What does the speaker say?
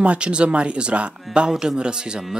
ወንድማችን ዘማሪ እዝራ በአውደ ምሕረት ሲዘምር።